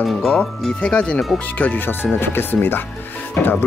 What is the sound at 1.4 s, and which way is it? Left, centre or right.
Speech, left.